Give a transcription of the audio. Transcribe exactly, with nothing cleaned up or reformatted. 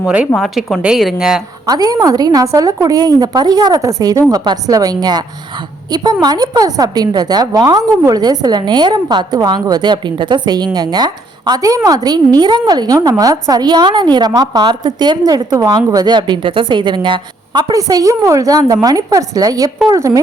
முறை மாற்றிக்கொண்டே இருங்க. அதே மாதிரி நான் சொல்லக்கூடிய இந்த பரிகாரத்தை செய்து உங்கள் பர்ஸில் வைங்க. இப்போ மணி பர்ஸ் அப்படின்றத வாங்கும் பொழுது சில நேரம் பார்த்து வாங்குவது அப்படின்றத செய்யுங்கங்க. அதே மாதிரி நிறங்களையும் நம்ம சரியான நிறமாக பார்த்து தேர்ந்தெடுத்து வாங்குவது அப்படின்றத செய்திருங்க. அப்படி செய்யும் பொழுது அந்த மணி பர்ஸில் எப்பொழுதுமே.